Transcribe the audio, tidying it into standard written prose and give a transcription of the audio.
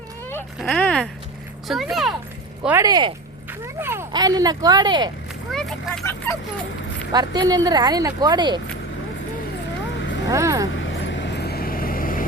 ಹಾಂ, ಸುತ್ತ ಕೋಡಿ. ಏ ನಿನ್ನ ಕೋಡಿ ಬರ್ತೀನಿ ಅಂದ್ರ ನಿನ್ನ ಕೋಡಿ. ಹಾಂ.